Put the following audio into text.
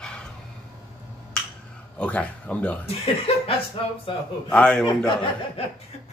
Okay, I'm done. I hope so. I'm done.